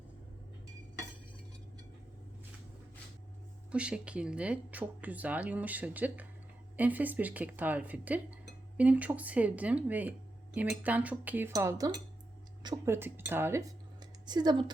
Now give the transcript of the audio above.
Bu şekilde çok güzel, yumuşacık, enfes bir kek tarifidir. Benim çok sevdiğim ve yemekten çok keyif aldığım çok pratik bir tarif. Siz de bu